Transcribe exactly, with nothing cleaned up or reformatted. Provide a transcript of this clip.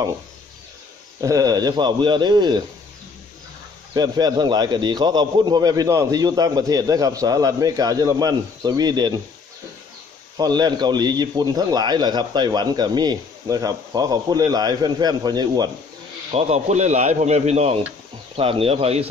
เออจะฝ่าเบื่อเด้อ แฟนๆทั้งหลายก็ดี ขอขอบคุณพ่อแม่พี่น้องที่อยู่ต่างประเทศนะครับสหรัฐอเมริกาเยอรมัน สวีเดน ฮอลแลนด์เกาหลีญี่ปุ่นทั้งหลายแหละครับไต้หวันก็มีนะครับ ขอขอบคุณหลายๆแฟนๆพ่อใหญ่อ้วน ขอขอบคุณหลายๆพ่อแม่พี่น้องภาคเหนือภาคอีสาน